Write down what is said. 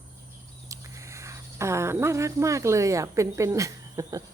น่ารักมากเลยอ่ะเป็น